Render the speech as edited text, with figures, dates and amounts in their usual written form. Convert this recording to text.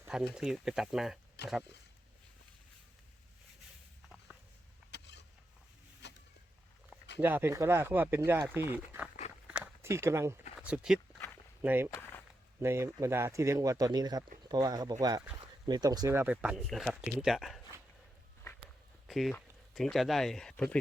พันธุ์ที่ไปตัดมานะครับ หญ้าเพงโกล่าเขาว่าเป็นหญ้า ที่กำลังสุดฮิต ในบรรดาที่เลี้ยงวัวตอนนี้นะครับ เพราะว่าเขาบอกว่าไม่ต้องซื้อเวลาไปปั่นนะครับ ถึงจะได้ผลผลิต